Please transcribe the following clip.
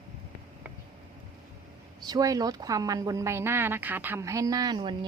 ช่วยลดความมันบนใบหน้านะคะทำให้หน้านวลเนียน